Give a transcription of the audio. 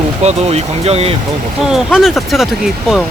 못 봐도 이 광경이 너무 멋져. 하늘 자체가 되게 이뻐요.